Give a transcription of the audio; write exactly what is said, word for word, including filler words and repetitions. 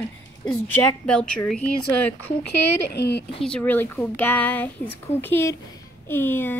Is Jack Belcher. He's a cool kid, and he's a really cool guy. He's a cool kid, and.